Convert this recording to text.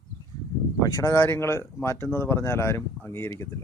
ഭക്ഷണകാര്യങ്ങൾ മാറ്റുന്നത് പറഞ്ഞാൽ ആരും അംഗീകരിക്കത്തില്ല.